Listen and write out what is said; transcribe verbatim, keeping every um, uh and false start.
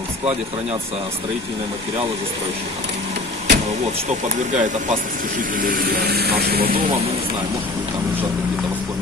В складе хранятся строительные материалы застройщика. Вот, что подвергает опасности жителей нашего дома, мы не знаем. Может быть, там лежат какие-то.